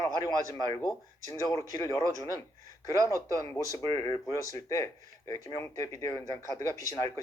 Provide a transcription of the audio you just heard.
활용하지 말고 진정으로 길을 열어주는 그러한 어떤 모습을 보였을 때 김용태 비대위원장 카드가 빛이 날 것이다.